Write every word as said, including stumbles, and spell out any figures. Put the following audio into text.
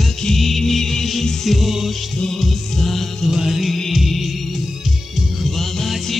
Какими вижу все, что сотворил. Хвала тебе.